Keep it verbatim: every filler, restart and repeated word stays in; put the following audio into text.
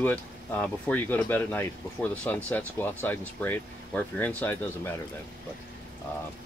It uh, before you go to bed at night, before the sun sets, go outside and spray it. Or if you're inside, it doesn't matter then. But uh,